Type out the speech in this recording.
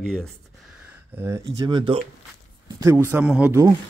Jest. Idziemy do tyłu samochodu.